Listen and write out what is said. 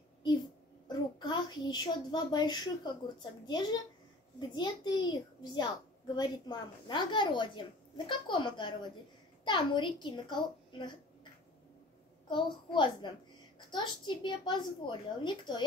И в руках еще два больших огурца. Где ты их взял? Говорит мама. На огороде. На каком огороде? Там, у реки, на колхозном. Кто ж тебе позволил? Никто.